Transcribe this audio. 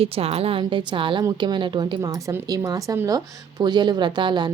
చాలా అంటే చాలా ముఖ్యమైనటువంటి మాసం. ఈ మాసంలో పూజలు, వ్రతాలు.